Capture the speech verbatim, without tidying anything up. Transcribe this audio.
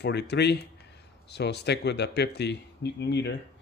forty-three. So stick with the fifty newton meter.